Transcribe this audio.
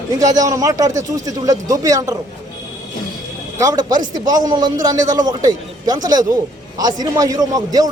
ఇంకా అదేమైనా మాట్లాడితే చూస్తే చూడలేదు దొబ్బి అంటారు. కాబట్టి పరిస్థితి బాగున్న వాళ్ళందరూ అనేదల్లా ఒకటే, పెంచలేదు. ఆ సినిమా హీరో మాకు దేవుడు.